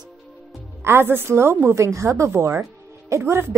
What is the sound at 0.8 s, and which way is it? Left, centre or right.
A woman's voice, right.